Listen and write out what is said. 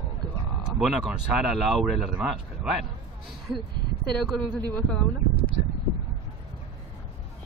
Que va. Bueno, con Sara, Laura y los demás, pero bueno. 0,1 céntimos cada uno. Sí.